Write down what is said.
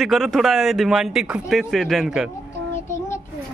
करो थोड़ा रोमांटिक, खूब तेज से डांस कर।